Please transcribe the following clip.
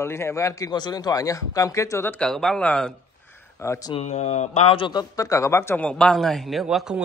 Liên hệ với Ankin qua số điện thoại nhé. Cam kết cho tất cả các bác là bao cho tất cả các bác trong vòng 3 ngày, nếu các bác không.